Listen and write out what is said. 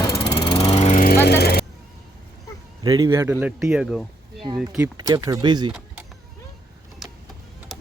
Ready, we have to let Tia go. She kept her busy.